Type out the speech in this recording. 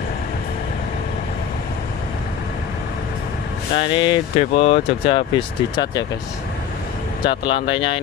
Nah, ini depo Jogja habis dicat ya guys. Cat lantainya.